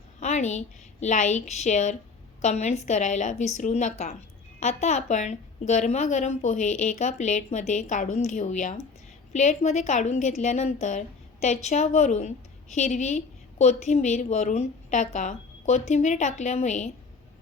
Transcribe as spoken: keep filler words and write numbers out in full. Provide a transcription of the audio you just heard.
आणि like, share, comments करायला विसरू नका. आता आपण गरमागरम पोहे एका प्लेटमध्ये काढून घेऊया. प्लेटमध्ये काढून घेतल्यानंतर त्याच्यावरून हिरवी कोथिंबीर वरून टाका. कोथिंबीर टाकल्यामुळे.